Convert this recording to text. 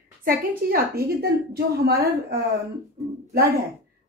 Second चीज आती है कि जो हमारा ब्लड है।